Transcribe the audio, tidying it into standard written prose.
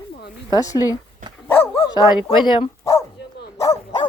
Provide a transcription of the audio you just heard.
Пошли. Шарик, пойдем.